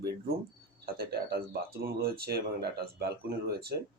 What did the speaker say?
Bedroom, সাথে একটা attach bathroom রয়েছে এবং একটা অ্যাটাচ ব্যালকনি রয়েছে।